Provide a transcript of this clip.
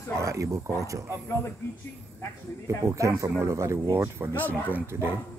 Our Igbo culture. People came from all over the world for this event today.